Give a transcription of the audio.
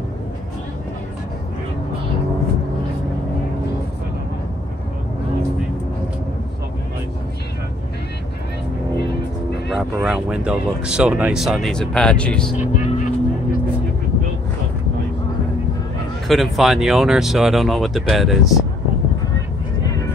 The wraparound window looks so nice on these Apaches. Couldn't find the owner, so I don't know what the bed is.